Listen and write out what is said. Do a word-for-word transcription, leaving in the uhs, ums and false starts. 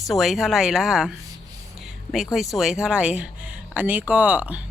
สวยเท่าไหร่แล้วค่ะ ไม่ค่อยสวยเท่าไหร่ อันนี้ก็